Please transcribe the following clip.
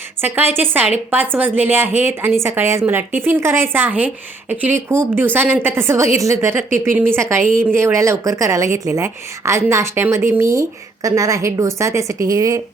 सकाळचे 5:30 वाजलेले आहेत आणि सकाळी आज मला टिफिन करायचा आहे. ॲक्च्युली खूप दिवसानंतर तसं बघितलं तर टिफिन मी सकाळी म्हणजे एवढ्या लवकर करायला घेतलेला आहे. आज नाश्त्यामध्ये मी करणार आहे डोसा. त्यासाठी हे.